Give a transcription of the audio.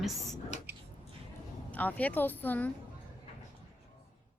Afiyet olsun.